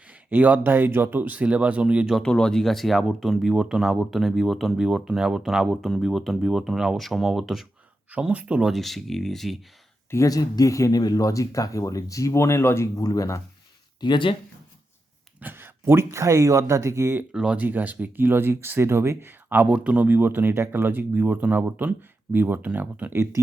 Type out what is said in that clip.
এই অধ্যায়ে যত সিলেবাস অনুযায়ী যত লজিক আছে, আবর্তন বিবর্তন, আবর্তনে বিবর্তন, বিবর্তনে আবর্তন, আবর্তন বিবর্তন, বিবর্তন সমাবর্তন, সমস্ত লজিক শিখিয়ে দিয়েছি, ঠিক আছে? দেখে নেবে লজিক কাকে বলে, জীবনে লজিক ভুলবে না, ঠিক আছে? পরীক্ষায় এই অধ্যায় থেকে লজিক আসবে। কি লজিক সেট হবে? আবর্তন ও বিবর্তন, এটা একটা লজিক, বিবর্তন আবর্তন, বিবর্তনে আবর্তন, এই।